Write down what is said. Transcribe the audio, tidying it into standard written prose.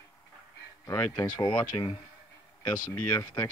Alright, thanks for watching. SBF Tech.